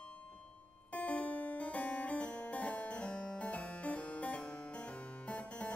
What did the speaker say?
(no speech)